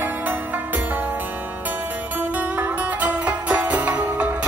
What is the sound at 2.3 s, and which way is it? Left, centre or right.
Music, right.